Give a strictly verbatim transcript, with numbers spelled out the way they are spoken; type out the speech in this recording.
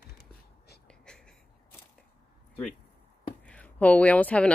Three. Oh, we almost have enough.